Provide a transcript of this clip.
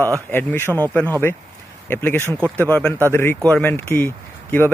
Admission open হবে, application করতে পারবেন, তাদের রিকোয়ারমেন্ট কি, কীভাবে।